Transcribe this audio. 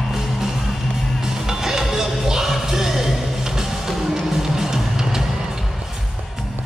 Hey, Milwaukee!